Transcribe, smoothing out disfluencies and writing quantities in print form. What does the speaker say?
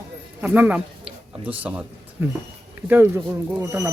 আপনার নাম? আব্দুস সামাদ। এটা ঘটনা।